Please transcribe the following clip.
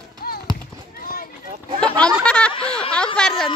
Empire झन्।